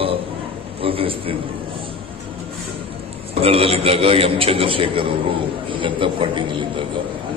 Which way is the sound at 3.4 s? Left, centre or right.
Right.